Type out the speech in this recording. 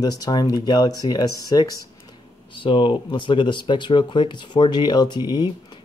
This time the Galaxy S6. So let's look at the specs real quick. It's 4G LTE.